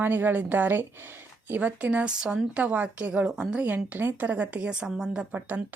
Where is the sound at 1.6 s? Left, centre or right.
Centre.